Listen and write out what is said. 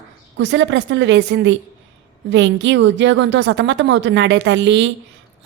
కుశల ప్రశ్నలు వేసింది. వెంకీ ఉద్యోగంతో సతమతమవుతున్నాడే తల్లి.